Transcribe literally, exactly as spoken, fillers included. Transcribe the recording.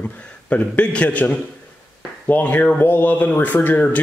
But a big kitchen, long hair, wall oven, refrigerator.